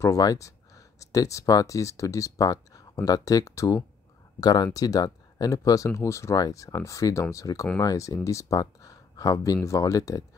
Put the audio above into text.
provides, states parties to this part undertake to guarantee that any person whose rights and freedoms recognized in this part have been violated.